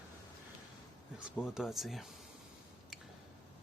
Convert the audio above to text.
Експлуатації.